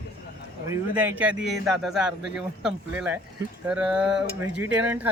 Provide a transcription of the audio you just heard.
Review द्यायच्या आधी दादाचा अर्ध जेवण संपलेलं आहे. तर व्हेजिटेरियन.